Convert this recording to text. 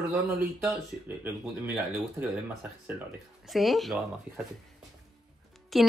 ¿Verdad, Nolita? Sí, mira, le gusta que le den masajes en la oreja. ¿Sí? Lo ama, fíjate. Tiene.